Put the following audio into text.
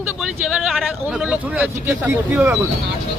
বলেছি, এবারে আর অন্য লোককে জিজ্ঞাসা করুন। কিভাবে আগুন?